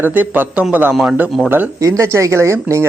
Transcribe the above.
2019ஆம் ஆண்டு மாடல். இந்த சைக்கிளையும் நீங்கள்